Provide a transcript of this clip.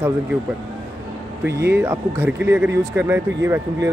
के ऊपर। तो ये आपको घर के लिए अगर यूज़ करना है तो ये वैक्यूम क्लीनर।